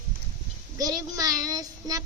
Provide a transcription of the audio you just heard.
ગરીબ માણસના.